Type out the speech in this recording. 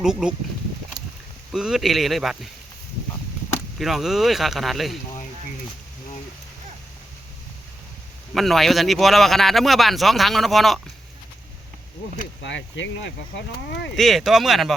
ดุกดุก ปื๊ดเอเล่เลยบัดนี่ พี่น้องเอ้ย คักขนาดเลย น้อยปีนี้น้อย มันหน่อยว่าซั่น อีพ่อเราว่าขนาดนั้นเมือบ้านสองถังแล้วเนาะพ่อเนาะ โอ้ย ปลาเข็งน้อย ปลาค่อน้อย ติ ตัวเมือนั่นบ่